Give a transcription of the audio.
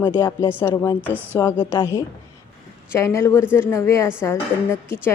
मध्ये आपल्या सर्वांचं स्वागत आहे. चॅनलवर जर नवे असाल तर नक्की.